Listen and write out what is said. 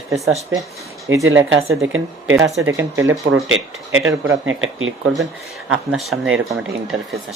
আসবে। এই যে লেখা আছে দেখেন, প্লে আছে দেখেন, প্লে প্রোটেক্ট, এটার উপর আপনি একটা ক্লিক করবেন, আপনার সামনে এরকম একটা ইন্টারফেস।